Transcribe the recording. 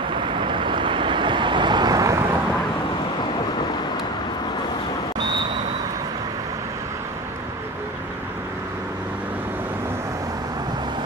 (no speech)